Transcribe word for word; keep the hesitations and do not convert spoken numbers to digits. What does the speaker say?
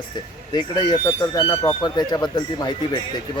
असते. ते इकडे येतात तर त्यांना प्रॉपर त्याच्याबद्दल ती माहिती भेटते की.